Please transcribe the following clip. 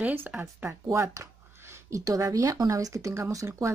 3 hasta 4. Y todavía una vez que tengamos el cuadro,